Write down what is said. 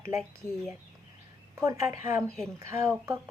และเกียรติ คนอธรรมเห็นเข้าก็